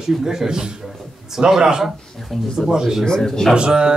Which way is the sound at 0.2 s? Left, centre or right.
Centre.